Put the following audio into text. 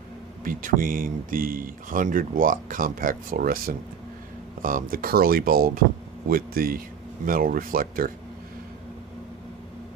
Between the 100 watt compact fluorescent, the curly bulb with the metal reflector.